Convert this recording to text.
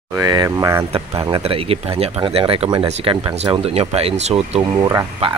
Weh, mantep banget rek, iki banyak banget yang rekomendasikan bangsa untuk nyobain soto murah Pak.